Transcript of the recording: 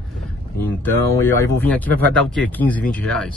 Então, eu aí vou vir aqui, vai dar o quê? 15, 20 reais.